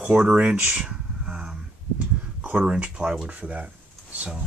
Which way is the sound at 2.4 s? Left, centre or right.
Right.